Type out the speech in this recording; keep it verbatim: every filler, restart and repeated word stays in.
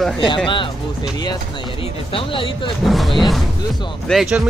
Se llama Bucerías Nayarit. Está a un ladito de Puerto Vallarta incluso. De hecho es muy